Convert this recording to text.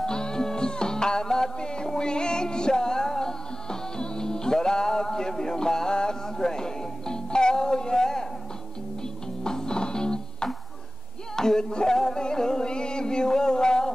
I might be weak, child, but I'll give you my strength. Oh yeah. You tell me to leave you alone.